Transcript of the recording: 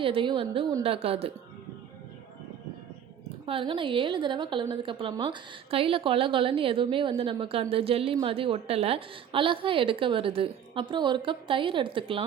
எதையும் வந்து உண்டாக்காது. பாருங்கள், நான் 7 தடவை கழுவுனதுக்கப்புறமா கையில் கொல கொலன்னு எதுவுமே வந்து நமக்கு அந்த ஜெல்லி மாதிரி ஒட்டலை, அழகாக எடுக்க வருது. அப்புறம் 1 கப் தயிர் எடுத்துக்கலாம்.